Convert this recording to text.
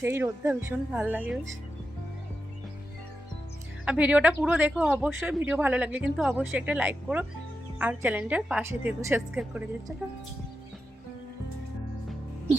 সেই রোদটা ভীষণ ভালো লাগে বেশ। আর ভিডিওটা পুরো দেখো অবশ্যই, ভিডিও ভালো লাগলে কিন্তু অবশ্যই একটা লাইক করো, আর চ্যানেলটার পাশে থেকো, সাবস্ক্রাইব করে দিও। চলো।